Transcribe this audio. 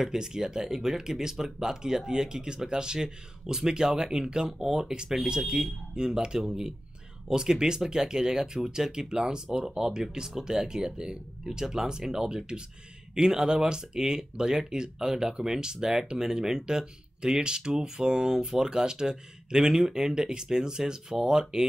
पेश किया जाता है। एक बजट के बेस पर बात की जाती है कि किस प्रकार से उसमें क्या होगा, इनकम और एक्सपेंडिचर की बातें होंगी और उसके बेस पर क्या किया जाएगा, फ्यूचर की प्लान्स और ऑब्जेक्टिव्स को तैयार किए जाते हैं। Future plans and objectives. In other words, a budget is a documents that management creates to forecast revenue and expenses for.